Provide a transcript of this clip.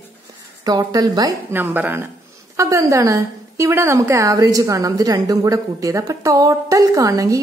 Total by number ആണ്. അപ്പൊ എന്താണ് ഇവിടെ നമുക്ക് ആവറേജ് കാണാം, ഇത് രണ്ടും കൂടെ കൂട്ടിയത്. അപ്പൊ ടോട്ടൽ കാണണമെങ്കിൽ.